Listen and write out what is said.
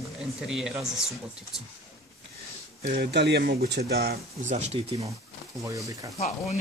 Enterijera za Suboticu. Da li je moguće da zaštitimo ovaj objekat? Pa on